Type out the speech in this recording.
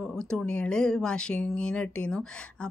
തുണികൾ വാഷിങ്ങിന് ഇട്ടിരുന്നു.